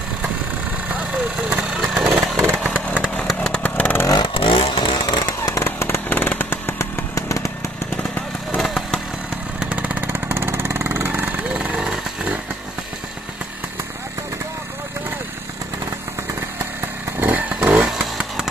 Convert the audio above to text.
Ah, c'est. Attention, encore un virage.